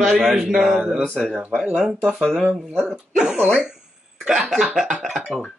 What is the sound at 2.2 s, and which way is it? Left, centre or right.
Speech, centre.